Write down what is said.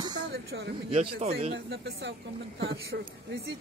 Читали вчора, мені вже Я читав, цей написав коментар, що везіть.